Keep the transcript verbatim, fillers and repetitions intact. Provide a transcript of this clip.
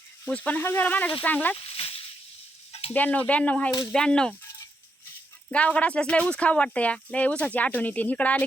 ऊस पण हजार म्हणायचा चांगलाच. ब्याण्णव ब्याण्णव हाय ऊस, ब्याण्णव. गावाकडे असल्यास लय ऊस खाऊ वाटतं या, लय ऊसाची आठवण येते. इकडं आले.